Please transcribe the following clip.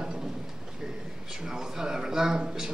Es una gozada, ¿verdad?